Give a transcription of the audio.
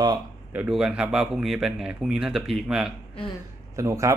เดี๋ยวดูกันครับว่าพรุ่งนี้เป็นไง พรุ่งนี้น่าจะพีคมาก อืม สนุกครับ